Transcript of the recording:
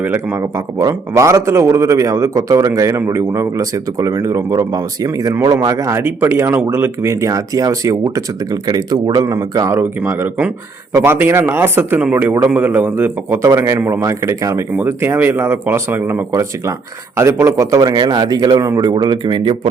விளக்கமாக பார்க்க போகிறோம். வாரத்தில் ஒரு தடவையாவது கொத்தவரங்காயை நம்மளுடைய உணவுகளை சேர்த்துக்கொள்ள வேண்டியது ரொம்ப ரொம்ப அவசியம். இதன் மூலமாக அடிப்படையான உடலுக்கு வேண்டிய அத்தியாவசிய ஊட்டச்சத்துக்கள் கிடைத்து உடல் நமக்கு ஆரோக்கியமாக இருக்கும். இப்போ பார்த்தீங்கன்னா நார்சத்து நம்மளுடைய உடம்புகளில் வந்து இப்போ கொத்தவரங்காயின் மூலமாக கிடைக்க ஆரம்பிக்கும் போது தேவையில்லாத கொலஸ்ட்ரால்களை நம்ம குறைச்சிக்கலாம். அதே போல் கொத்தவரங்காயில் அதிக அளவு நம்மளுடைய உடலுக்கு வேண்டிய